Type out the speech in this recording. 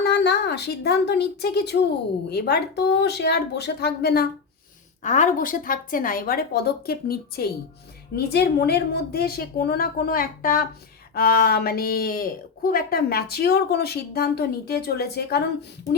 না না, সিদ্ধান্ত নিচ্ছে কিছু। এবার তো সে আর বসে থাকবে না, আর বসে থাকছে না, এবারে পদক্ষেপ নিচ্ছেই। নিজের মনের মধ্যে সে কোনো না কোনো একটা মানে খুব একটা ম্যাচিওর কোনো সিদ্ধান্ত নিতে চলেছে, কারণ উনি।